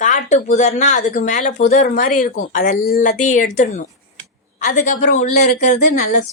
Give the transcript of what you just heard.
காட்டு புதர்னா அதுக்கு மேலே புதர் மாதிரி இருக்கும், அதெல்லாத்தையும் எடுத்துடணும். அதுக்கப்புறம் உள்ளே இருக்கிறது நல்லா.